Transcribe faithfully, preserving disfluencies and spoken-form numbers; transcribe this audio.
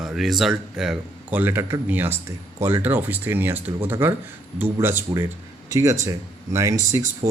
Result call লেটারটা নিয়ে আসতে, call letter office থেকে নিয়ে আসতে হবে। কোথাকার? দুবরাজপুরের, ঠিক আছে? Nine six four.